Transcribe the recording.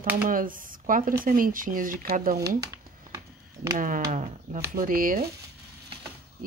Umas 4 sementinhas de cada um na floreira.